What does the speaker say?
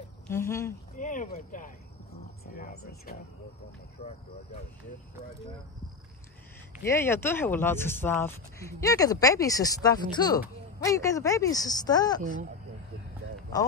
Everything. Lots and lots of stuff. Work on my tractor. I got a disc right now. Yeah, you do have lots of stuff. You get the baby's stuff too. Where you get the baby's stuff? Yeah.